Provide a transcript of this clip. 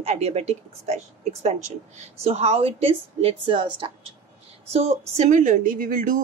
adiabatic expansion. So how it is, let's start. So similarly, we will do